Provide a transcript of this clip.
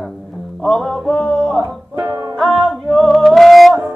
All aboard, I'm yours.